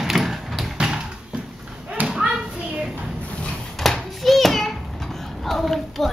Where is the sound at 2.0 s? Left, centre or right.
Centre.